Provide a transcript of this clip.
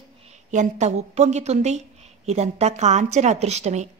ఎంత ఉప్పొంగుతుంది. ఇదంతా కాంచన అదృష్టమే.